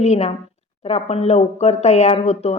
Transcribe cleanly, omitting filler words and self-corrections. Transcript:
ना तर आपण लवकर तयार होतो.